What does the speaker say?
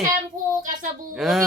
แชมพูกับสบู่